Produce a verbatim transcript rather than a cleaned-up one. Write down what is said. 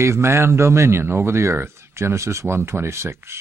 Gave man dominion over the earth. Genesis one twenty-six.